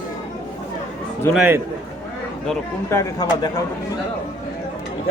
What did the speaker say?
জুনায়েদ, ধরো কোনটা আগে খাবার দেখাও তো তুমি।